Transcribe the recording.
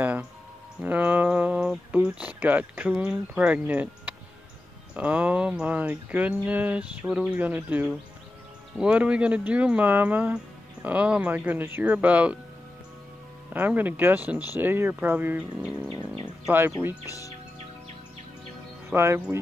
Yeah. Oh, Boots got coon pregnant. Oh my goodness. What are we gonna do? What are we gonna do, Mama? Oh my goodness, you're about, I'm gonna guess and say you're probably 5 weeks. 5 weeks.